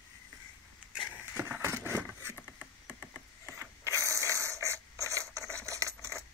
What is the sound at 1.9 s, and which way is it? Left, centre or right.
Vehicle, centre.